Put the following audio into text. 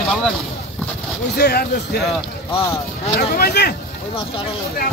ভালো লাগবে। হ্যাঁ। ওই মাছটা।